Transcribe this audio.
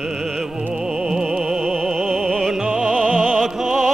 を。